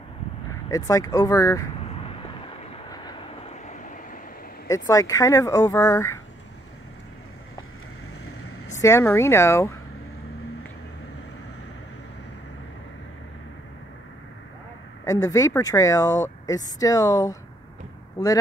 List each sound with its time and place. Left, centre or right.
0.7 s speech: centre
2.0 s vehicle: left
3.6 s vehicle: left
4.6 s speech: centre
8.6 s speech: centre
15.0 s speech: centre